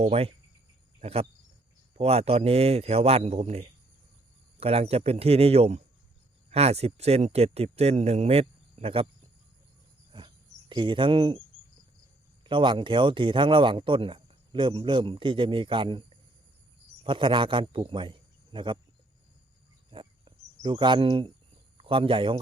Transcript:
ไหม นะครับ เพราะว่าตอนนี้แถวบ้านผมนี่ กำลังจะเป็นที่นิยม 50 เซน70 เซน1 เมตรนะครับ ถี่ทั้ง ระหว่างแถวถี่ทั้งระหว่างต้นเริ่มที่จะมีการ พัฒนาการปลูกใหม่นะครับ ดูการ ความใหญ่ของ